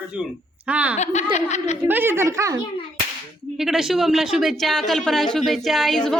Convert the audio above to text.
हा, भजी तर खा. इकडे शुभमला शुभेच्छा, कल्पना शुभेच्छा.